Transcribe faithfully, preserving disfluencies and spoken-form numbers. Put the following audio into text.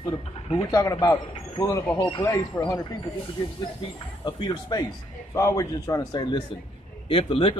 For the, but we're talking about pulling up a whole place for a hundred people just to give six feet a feet of space. So I was just trying to say, listen, if the liquor